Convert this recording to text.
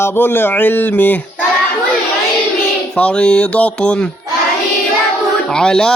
তালাবুল ইলমি ফরিদাতুন আলা।